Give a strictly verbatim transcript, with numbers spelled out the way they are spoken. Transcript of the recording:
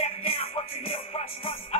Step down, work your heel, crush, crush.